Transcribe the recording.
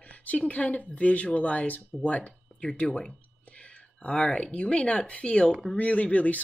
so you can kind of visualize what you're doing. All right, you may not feel really, really